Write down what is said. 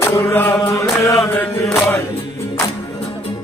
Ura monea me kirai.